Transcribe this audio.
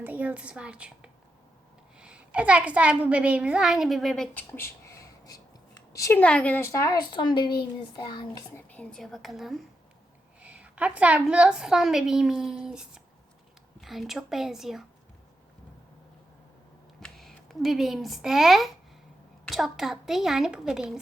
Yıldız var çünkü. Evet arkadaşlar, bu bebeğimiz aynı bir bebek çıkmış. Şimdi arkadaşlar, son bebeğimiz de hangisine benziyor bakalım. Arkadaşlar, bu da son bebeğimiz. Yani çok benziyor. Bu bebeğimiz de çok tatlı. Yani bu bebeğimiz.